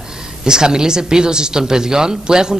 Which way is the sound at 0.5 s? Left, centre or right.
Centre.